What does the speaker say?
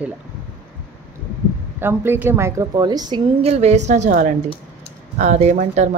ఇలా completely micro polish single వేసినా చాలండి. అదేమంటారు.